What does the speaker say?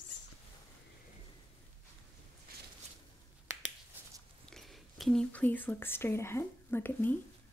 Can you please look straight ahead? Look at me.